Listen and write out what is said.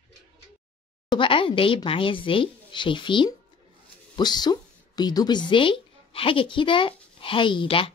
بقى دايب معايا إزاي، شايفين؟ بصوا بيدوب إزاي، حاجة كده هايلة.